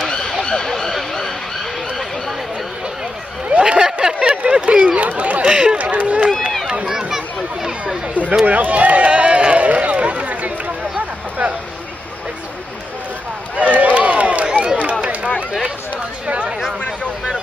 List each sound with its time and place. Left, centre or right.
0.0 s emergency vehicle: left
0.4 s vehicle: centre
3.4 s a sound: right
4.9 s chatter: right
5.5 s chatter: right
6.0 s run: right
6.9 s chatter: centre
8.1 s a sound: right
8.5 s run: right
11.0 s a sound: right
13.7 s a sound: right
14.8 s run: right
16.3 s chatter: right